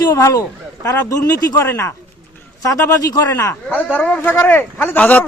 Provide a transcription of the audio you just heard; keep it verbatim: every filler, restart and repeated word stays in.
ভালো, তারা দুর্নীতি করে না, চাঁদাবাজি করে না। খালি ধর্ম ব্যবসা করে, খালি। আজাদ।